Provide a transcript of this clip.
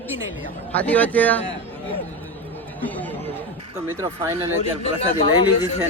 સાચી વાત છે. તો મિત્રો, ફાઇનલ અત્યારે પ્રસાદી લઈ લીધી છે.